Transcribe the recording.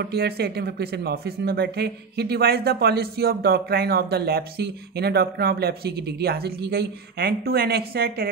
1848 से 1857 में ऑफिस में बैठे। He devise the policy of doctrine of the lapse, इन्हें doctrine of lapse की डिग्री हासिल की गई। And to annex.